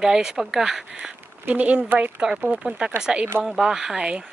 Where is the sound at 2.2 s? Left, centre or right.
Centre.